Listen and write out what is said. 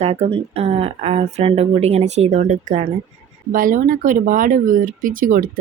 ഇത്താക്കും ഫ്രണ്ടും കൂടി ഇങ്ങനെ ചെയ്തുകൊണ്ട് നിൽക്കുകയാണ്. ബലൂണൊക്കെ ഒരുപാട് വീർപ്പിച്ച് കൊടുത്തു.